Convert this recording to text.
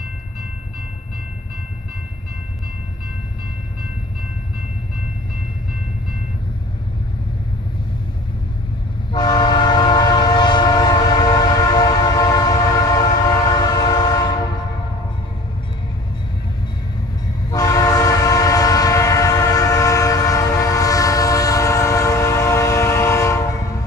(no speech)